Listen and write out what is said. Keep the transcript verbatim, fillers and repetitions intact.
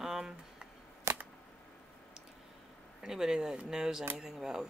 Um, anybody that knows anything about